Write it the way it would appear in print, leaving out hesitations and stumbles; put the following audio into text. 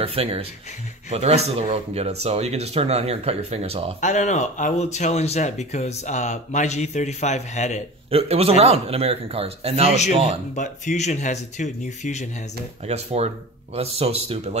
Our fingers, but the rest of the world can get it. So you can just turn it on here and cut your fingers off. I don't know. I will challenge that because my G35 had it. It was around in American cars, and now it's gone. But Fusion has it too. New Fusion has it. I guess Ford. Well, that's so stupid.